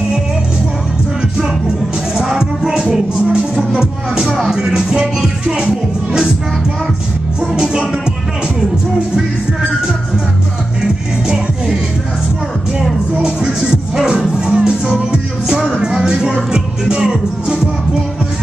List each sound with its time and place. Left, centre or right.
2.1 s music: centre
7.5 s music: centre
13.2 s music: centre